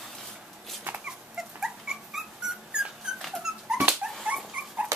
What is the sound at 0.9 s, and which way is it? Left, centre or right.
Dog, right.